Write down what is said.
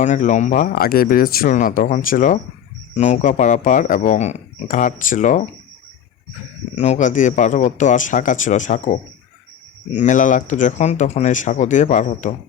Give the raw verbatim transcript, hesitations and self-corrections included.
অনেক লম্বা। আগে ব্রিজ ছিল না, তখন ছিল নৌকা পারাপার এবং ঘাট ছিল, নৌকা দিয়ে পার হতো। আর শাঁখা ছিল, সাঁকো। মেলা লাগতো যখন, তখন এই সাঁকো দিয়ে পার হতো।